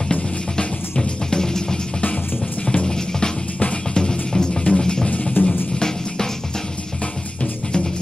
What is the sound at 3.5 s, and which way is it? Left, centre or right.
Music, left.